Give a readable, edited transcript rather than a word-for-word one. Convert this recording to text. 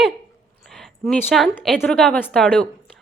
నిశాంత్ ఎదురుగా వస్తాడు.